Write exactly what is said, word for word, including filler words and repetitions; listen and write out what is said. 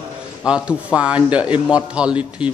Uh, to find the immortality.